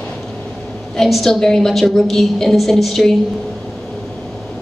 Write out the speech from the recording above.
I'm still very much a rookie in this industry.